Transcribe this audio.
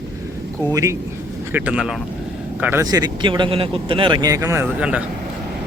കൂരി കിട്ടും നല്ലോണം. കടൽ ശരിക്കും ഇവിടെ ഇങ്ങനെ കുത്തനെ ഇറങ്ങിയേക്കണത് കണ്ട.